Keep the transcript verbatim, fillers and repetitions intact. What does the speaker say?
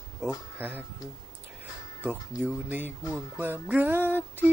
อกหัก ตกอยู่ในห่วงความรักที่